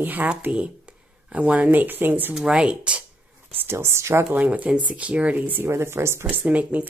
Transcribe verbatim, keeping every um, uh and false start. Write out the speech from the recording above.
Happy. I want to make things right. Still struggling with insecurities. You are the first person to make me